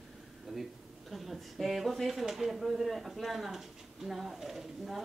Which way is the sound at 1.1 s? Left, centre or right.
Centre.